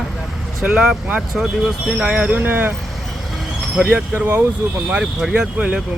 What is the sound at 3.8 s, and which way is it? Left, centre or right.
Speech, right.